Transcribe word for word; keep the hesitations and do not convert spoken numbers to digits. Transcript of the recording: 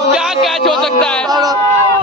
क्या कैच हो सकता है।